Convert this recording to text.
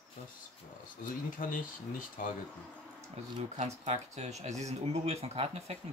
Das war's. Also ihn kann ich nicht targeten. Also du kannst praktisch, also sie sind unberührt von Karteneffekten.